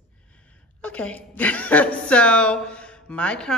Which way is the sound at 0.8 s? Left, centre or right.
Centre.